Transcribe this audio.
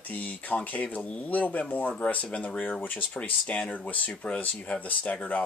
The concave is a little bit more aggressive in the rear, which is pretty standard with Supras. You have the staggered off